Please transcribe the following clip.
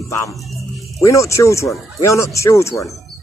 Bum. We're not children. We are not children.